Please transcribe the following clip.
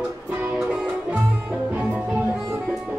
(no speech)